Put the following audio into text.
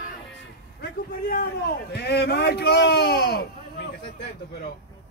Recuperiamo! Michael! Minchia, stai attento però.